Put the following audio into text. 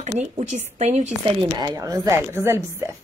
وتيسطيني وتيسالي معايا، غزال غزال بزاف.